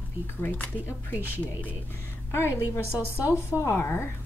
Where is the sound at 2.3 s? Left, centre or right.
Left.